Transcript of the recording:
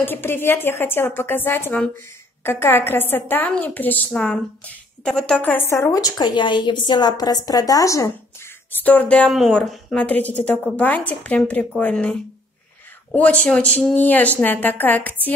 Привет! Я хотела показать вам, какая красота мне пришла. Это вот такая сорочка, я ее взяла по распродаже. Store de Amor. Смотрите, тут такой бантик прям прикольный. Очень-очень нежная такая к телу.